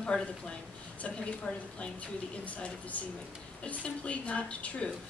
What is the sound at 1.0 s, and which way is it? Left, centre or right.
A woman's voice, left.